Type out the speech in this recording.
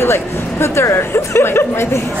Like put their my face.